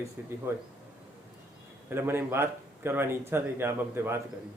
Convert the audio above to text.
પરિસ્થિતિ હોય. એટલે મને એમ વાત કરવાની ઈચ્છા થઈ કે આ બાબતે વાત કરી.